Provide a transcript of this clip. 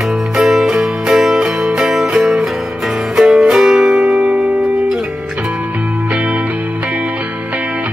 (no speech)